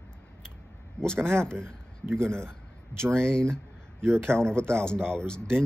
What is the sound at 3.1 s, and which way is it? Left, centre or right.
Speech, centre.